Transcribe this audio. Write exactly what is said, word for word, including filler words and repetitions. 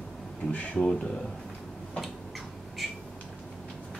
To show the.